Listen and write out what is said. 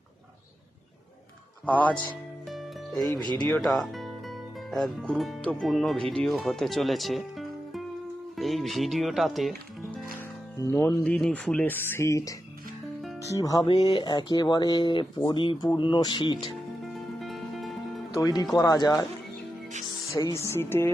আজ এই ভিডিওটা এক গুরুত্বপূর্ণ ভিডিও হতে চলেছে। এই ভিডিওটাতে নন্দিনী ফুলের সিট কিভাবে একেবারে পরিপূর্ণ সিট তৈরি করা যায়, সেই সিটে।